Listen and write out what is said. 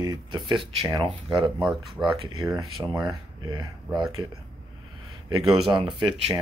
The fifth channel. Got it marked rocket here somewhere. Yeah, rocket. It goes on the fifth channel.